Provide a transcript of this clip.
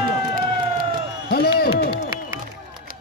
هلو.